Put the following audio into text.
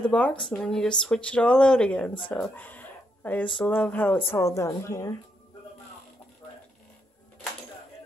The box, and then you just switch it all out again. So I just love how it's all done here.